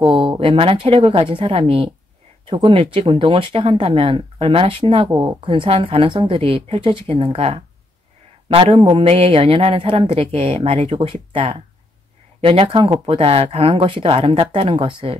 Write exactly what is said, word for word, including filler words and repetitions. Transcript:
웬만한 체력을 가진 사람이 조금 일찍 운동을 시작한다면 얼마나 신나고 근사한 가능성들이 펼쳐지겠는가. 마른 몸매에 연연하는 사람들에게 말해주고 싶다. 연약한 것보다 강한 것이 더 아름답다는 것을.